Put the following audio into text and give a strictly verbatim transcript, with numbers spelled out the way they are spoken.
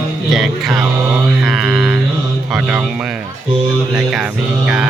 แจกข้าวหา พอดองเมอร์ และก็มีกา